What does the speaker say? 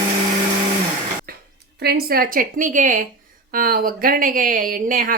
Friends, ಚಟ್ನಿಗೆ ಒಗ್ಗರಣೆಗೆ ಎಣ್ಣೆ.